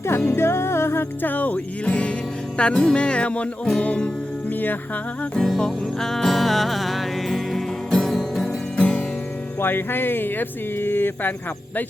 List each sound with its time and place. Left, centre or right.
0.3 s music: left
1.2 s music: left
4.4 s music: left
5.5 s music: centre
8.7 s music: left
9.6 s speech: left